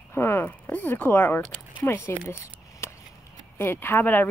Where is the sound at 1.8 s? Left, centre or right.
Left.